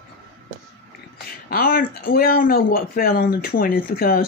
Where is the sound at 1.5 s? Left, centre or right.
Left.